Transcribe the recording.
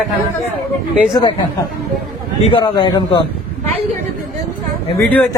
পেয়েছো দেখা কি করা যায় এখন কোন ভিডিও।